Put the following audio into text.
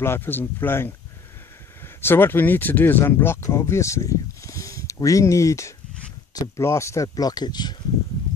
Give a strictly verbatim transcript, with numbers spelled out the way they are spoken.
Life isn't flowing. So what we need to do is unblock, obviously. We need to blast that blockage.